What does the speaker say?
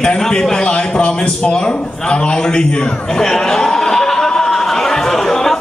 10 people I promise for are already here.